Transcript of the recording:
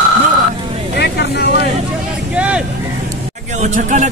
वो छक्का।